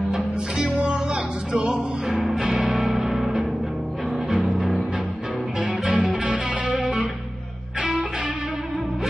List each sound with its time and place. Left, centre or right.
0.8 s music: right
3.1 s music: centre
4.4 s music: right
5.9 s music: right